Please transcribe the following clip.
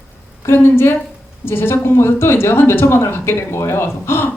그랬는데 이제 제작 공모에서 또 이제 한 몇천만 원을 받게 된 거예요. 그래서